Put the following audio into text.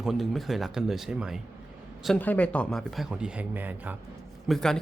คนหนึ่งไม่เคยรักกันเลยใช่ไหม ฉันไพ่ใบต่อมาเป็นไพ่ของ The Hangman ครับมันคือการที่